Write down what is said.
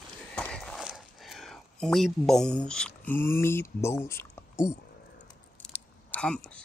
Meatballs, meatballs. Ooh, hummus.